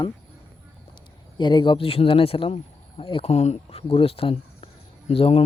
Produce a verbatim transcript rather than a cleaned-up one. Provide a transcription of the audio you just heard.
এর আগে অবজেকশন জানাইছিলাম, এখন গোরস্থান জঙ্গল।